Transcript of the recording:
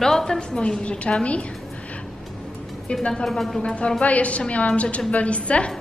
Powrotem z moimi rzeczami. Jedna torba, druga torba. Jeszcze miałam rzeczy w walizce.